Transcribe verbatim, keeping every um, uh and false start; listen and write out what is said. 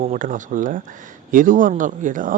மட்டும் நான் சொல்லலை, எதுவாக இருந்தாலும் ஏதாவது.